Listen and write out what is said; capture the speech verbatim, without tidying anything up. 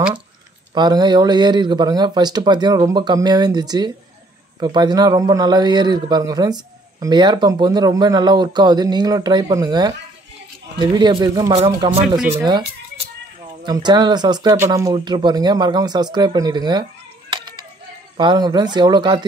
பாருங்கள் எவ்வளோ ஏறி இருக்குது பாருங்கள். ஃபஸ்ட்டு பார்த்தீங்கன்னா ரொம்ப கம்மியாகவே இருந்துச்சு. இப்போ பார்த்தீங்கன்னா ரொம்ப நல்லாவே ஏறி இருக்குது பாருங்கள் ஃப்ரெண்ட்ஸ். நம்ம ஏர் பம்ப் வந்து ரொம்ப நல்லா ஒர்க் ஆகுது. நீங்களும் ட்ரை பண்ணுங்கள். இந்த வீடியோ எப்படி இருக்குன்னு மறக்காமல் கமெண்டில் சொல்லுங்கள். நம்ம சேனலை சப்ஸ்கிரைப் பண்ணாமல் விட்டுரு பாருங்க, மறக்காமல் சப்ஸ்கிரைப் பண்ணிவிடுங்க. பாருங்கள் ஃப்ரெண்ட்ஸ் எவ்வளோ காற்று.